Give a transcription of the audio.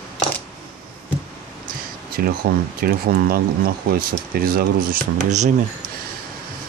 Телефон находится в перезагрузочном режиме.